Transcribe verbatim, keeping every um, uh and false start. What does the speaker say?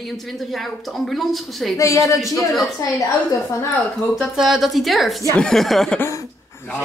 drieëntwintig jaar op de ambulance gezeten. Nee, ja, dat Gio dat zei in de auto van nou, ik hoop dat, uh, dat hij durft. Ja. Nou.